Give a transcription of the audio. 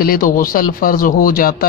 तो गुस्ल फ़र्ज़ हो जाता।